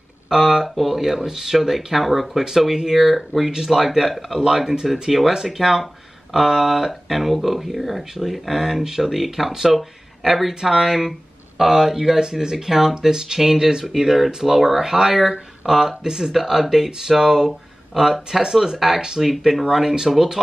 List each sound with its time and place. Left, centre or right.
0.3 s a sound: centre
0.7 s speech: centre
3.5 s speech: centre
6.9 s speech: centre
10.5 s speech: centre
11.0 s a sound: centre
11.7 s speech: centre